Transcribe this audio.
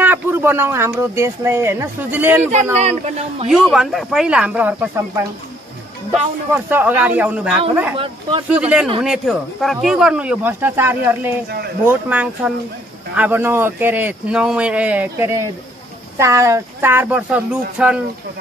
सिङ्गापुर बनाऊ हाम्रो देशलाई हैन, स्विजरल्यान्ड बनाऊ। यो भन्दा पहिला हाम्रो हर्क साम्पाङ 10 वर्ष अगाडि आउनु भएको भए स्विजरल्यान्ड हुने थियो। तर के गर्नु, यो भ्रष्टाचारीहरूले भोट माग्छन्। अब 9 के अरे 9 महिना के अरे 4 वर्ष लुक्छन्।